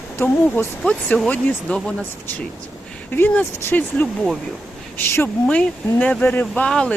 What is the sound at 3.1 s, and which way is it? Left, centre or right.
Speech, left.